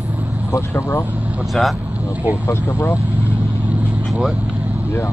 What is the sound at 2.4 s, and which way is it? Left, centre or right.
Speech, left.